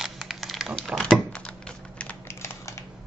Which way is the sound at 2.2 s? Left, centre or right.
Left.